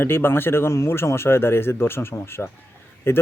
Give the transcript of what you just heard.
এটি বাংলাদেশের এখন মূল সমস্যা হয়ে দাঁড়িয়েছে ধর্ষণ সমস্যা। এই।